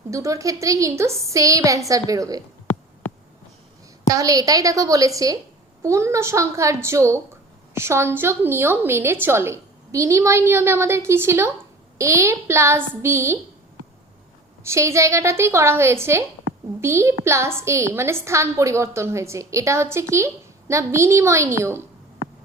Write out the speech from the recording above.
দুটোর ক্ষেত্রেই কিন্তু সেম অ্যান্সার বেরোবে। তাহলে এটাই দেখো বলেছে, পূর্ণ সংখ্যার যোগ সংযোগ নিয়ম মেনে চলে। বিনিময় নিয়মে আমাদের কি ছিল? এ প্লাস বি, সেই জায়গাটাতেই করা হয়েছে বি প্লাস এ, মানে স্থান পরিবর্তন হয়েছে। এটা হচ্ছে কি না বিনিময় নিয়ম।